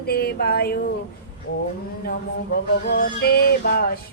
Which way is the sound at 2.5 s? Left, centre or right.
Left.